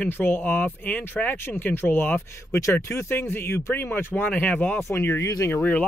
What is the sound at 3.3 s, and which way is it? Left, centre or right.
Speech, left.